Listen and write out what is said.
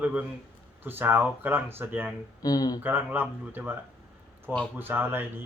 ไปเบิ่งผู้สาวกำลังแสดง กำลังรำอยู่ แต่ว่าพ่อผู้สาวไล่หนี